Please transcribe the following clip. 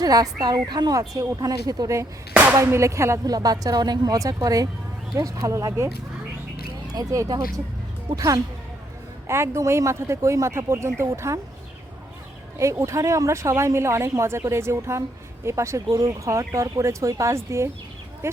রাস্তা আর উঠানও আছে, উঠানের ভিতরে সবাই মিলে খেলাধুলা, বাচ্চারা অনেক মজা করে, বেশ ভালো লাগে। এই যে এটা হচ্ছে উঠান, একদম এই মাথা থেকে ওই মাথা পর্যন্ত উঠান। এই উঠানে আমরা সবাই মিলে অনেক মজা করে। এই যে উঠান, এই পাশে গরুর ঘর টর করেছে ওই পাশ দিয়ে। বেশ।